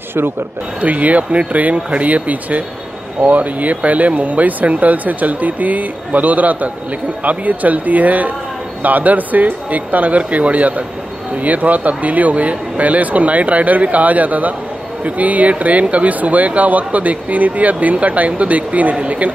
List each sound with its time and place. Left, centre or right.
0.7 s speech: right